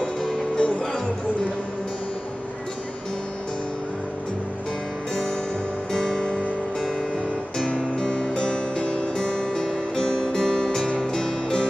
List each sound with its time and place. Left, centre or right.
0.6 s music: left
5.9 s music: centre
7.5 s music: centre